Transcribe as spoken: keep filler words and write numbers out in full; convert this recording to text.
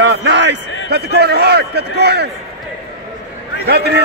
Nice. Cut the corner hard. Cut the corner. Nothing here.